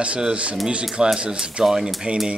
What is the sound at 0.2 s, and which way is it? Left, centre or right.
Speech, right.